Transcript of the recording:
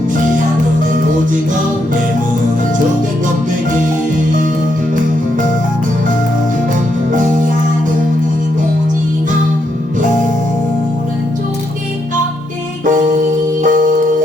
피아노는 오징어, 예물은 조개 껍데기. 피아노는 오징어, 예물은 조개 껍데기.